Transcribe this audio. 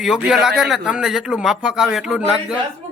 યોગ્ય લાગે ને તમને જેટલું માફક આવે એટલું જ નાખજો.